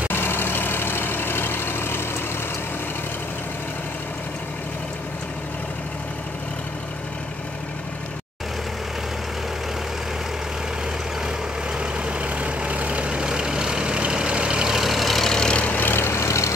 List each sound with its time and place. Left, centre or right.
0.1 s vehicle: left
11.8 s vehicle: right
14.8 s vehicle: centre
15.2 s vehicle: centre
15.5 s vehicle: left
15.8 s vehicle: left